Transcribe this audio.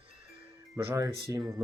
Бажаю всім.